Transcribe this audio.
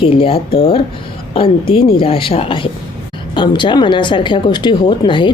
केल्या तर अंती निराशा आहे. आमच्या मनासारख्या गोष्टी होत नाहीत.